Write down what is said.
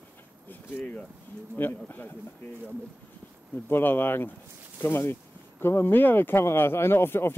Der Träger. Nehmen wir ja. Auch gleich den Träger mit. Mit Bollerwagen. Können wir mehrere Kameras, eine auf